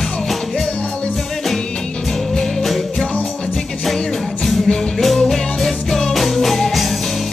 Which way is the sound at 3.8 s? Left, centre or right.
Centre.